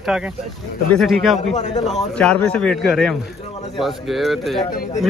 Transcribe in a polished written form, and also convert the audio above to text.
ठीक है, तबीयत से ठीक है आपकी? 4 बजे से वेट कर रहे हैं हम। बस गए हुए थे।